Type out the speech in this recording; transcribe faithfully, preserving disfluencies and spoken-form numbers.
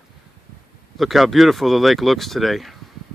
Look how beautiful the lake looks today.